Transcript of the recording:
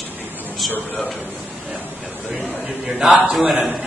to people and serve it up to them. Yeah. You're not doing an